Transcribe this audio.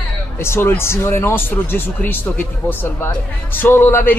È solo il Signore nostro Gesù Cristo che ti può salvare. Solo la verità.